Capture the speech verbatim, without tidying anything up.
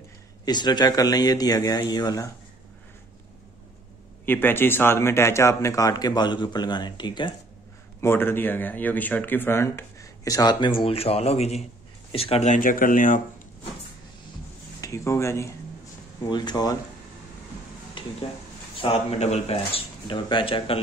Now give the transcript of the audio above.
इस तरह चेक कर लें, ये दिया गया है ये वाला, ये पैचेज साथ में अटैच है, आपने काट के बाजू के ऊपर लगाना है, ठीक है। बॉर्डर दिया गया है। ये होगी शर्ट की फ्रंट, ये साथ में वूल शॉल होगी जी। इसका डिज़ाइन चेक कर लें आप, ठीक हो गया जी, वूल शॉल, ठीक है। साथ में double patch, double patch check कर लें।